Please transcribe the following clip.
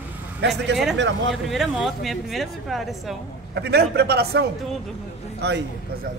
Essa daqui é a sua primeira moto? Minha primeira moto, minha primeira preparação. É a primeira preparação? Tudo. Aí, rapaziada.